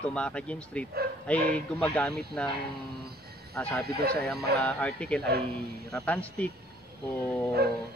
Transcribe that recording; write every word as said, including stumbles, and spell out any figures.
Mga ka-James Street ay gumagamit ng, uh, sabi doon sa mga article ay rattan stick o.